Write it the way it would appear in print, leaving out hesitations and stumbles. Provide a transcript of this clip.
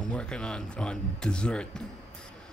I'm working on dessert.